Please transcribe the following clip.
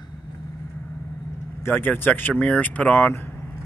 Gotta get its extra mirrors put on.